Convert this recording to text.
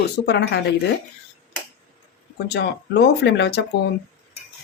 ஒரு சூப்பரான hair dye இது. கொஞ்சம் லோ ஃப்ளேமில் வச்சா போதும்.